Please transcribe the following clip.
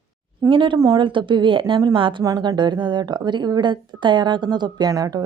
ഇങ്ങനെ ഒരു മോഡൽ തൊപ്പി വിയറ്റ്നാമിൽ മാത്രമാണ് കണ്ടുവരുന്നത് കേട്ടോ. അവർ ഇവിടെ തയ്യാറാക്കുന്ന തൊപ്പിയാണ് കേട്ടോ.